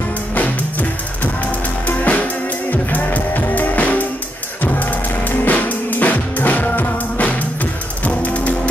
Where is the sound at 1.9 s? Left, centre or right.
Left.